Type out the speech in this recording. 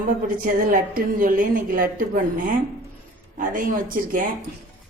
ரொம்ப பிடிச்சது லட்டுன்னு சொல்லி இன்றைக்கி லட்டு பண்ணேன், அதையும் வச்சுருக்கேன்.